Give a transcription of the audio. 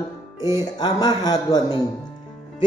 e amarrado a mim.